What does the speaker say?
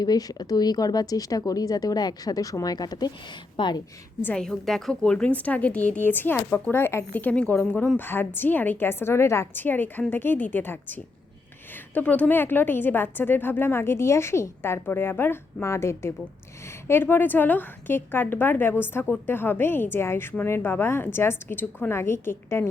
পরিবেশ তৈরি করবার চেষ্টা করি যাতে ওরা একসাথে সময় কাটাতে পারে। যাই হোক, দেখো কোল্ড ড্রিঙ্কসটা আগে দিয়ে দিয়েছি, আর পকোড়া একদিকে আমি গরম গরম ভাজছি আর এই ক্যাসারোলে রাখছি আর এখান থেকেই দিতে থাকছি। তো প্রথমে এক লট এই যে বাচ্চাদের ভাবলাম আগে দিয়ে আসি, তারপরে আবার মাদের দেবো। এরপরে চলো কেক কাটবার ব্যবস্থা করতে হবে। এই যে আয়ুষ্মানের বাবা জাস্ট কিছুক্ষণ আগেই কেকটা।